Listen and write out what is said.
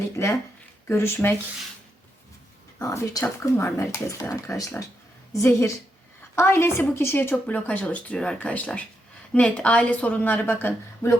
Görüşmek. Aa, bir çapkın var merkezde arkadaşlar. Zehir. Ailesi bu kişiye çok blokaj oluşturuyor arkadaşlar. Net aile sorunları bakın. Blok.